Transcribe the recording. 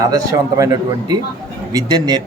ఆదర్శవంతమైనటువంటి విద్యను.